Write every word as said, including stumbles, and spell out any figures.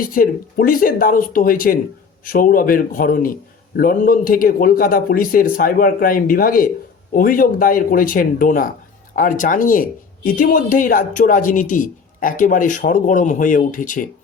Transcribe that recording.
পুলিশের পুলিশের দ্বারস্থ হয়েছেন সৌরভের ঘরণী। লন্ডন থেকে কলকাতা পুলিশের সাইবার ক্রাইম বিভাগে অভিযোগ দায়ের করেছেন ডোনা। আর জানিয়ে ইতিমধ্যেই রাজ্য রাজনীতি একেবারে সরগরম হয়ে উঠেছে।